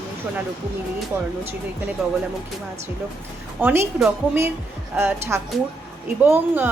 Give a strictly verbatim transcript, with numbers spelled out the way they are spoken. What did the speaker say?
সোনা রূপো মিলিয়েই পরানো ছিল। এখানে বগলামুখী মা ছিল, অনেক রকমের ঠাকুর এবং।